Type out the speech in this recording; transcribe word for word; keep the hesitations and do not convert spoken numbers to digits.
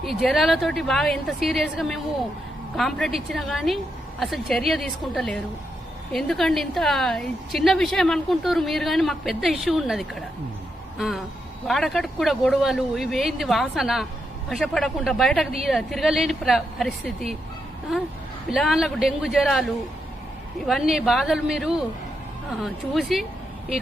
ఈ జ్వరాలతోటి బాగా ఎంత సీరియస్గా మేము కాంప్లైంట్ ఇచ్చినా కానీ అసలు చర్య తీసుకుంటలేరు. ఎందుకంటే ఇంత చిన్న విషయం అనుకుంటారు మీరు, కానీ మాకు పెద్ద ఇష్యూ ఉన్నది ఇక్కడ. ఆ, వాడకడికి కూడా గొడవలు, ఇవేంది వాసన, వశపడకుండా బయటకు తీ- తిరగలేని ప్ర- పరిస్థితి. ఆ, పిల్లగాళ్ళకు డెంగ్యూ జ్వరాలు, ఇవన్నీ బాధలు మీరు ఆ, చూసి. ఈ.